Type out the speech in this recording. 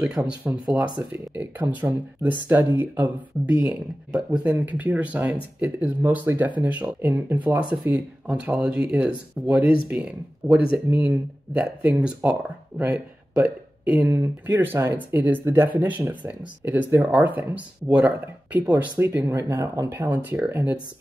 It comes from philosophy. It comes from the study of being. But within computer science, it is mostly definitional. In philosophy, ontology is what is being? What does it mean that things are, right? But in computer science, it is the definition of things. It is there are things. What are they? People are sleeping right now on Palantir, and it's